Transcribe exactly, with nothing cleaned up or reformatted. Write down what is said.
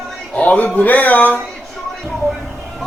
Abi bu ne ya?